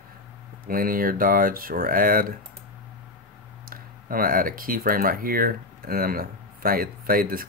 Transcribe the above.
Linear dodge or add. I'm going to add a keyframe right here, and I'm going to fade this.